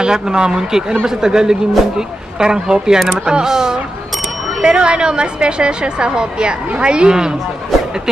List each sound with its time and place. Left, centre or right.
0.0 s a woman's voice: centre
4.6 s a woman's voice: right